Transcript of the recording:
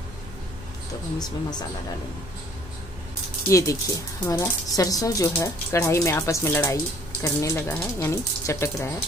तो अब हम इसमें मसाला डालेंगे। ये देखिए हमारा सरसों जो है कढ़ाई में आपस में लड़ाई करने लगा है, यानी चटक रहा है।